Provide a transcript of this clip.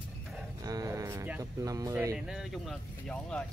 Cúp 50. Xe này nói chung là dọn rồi.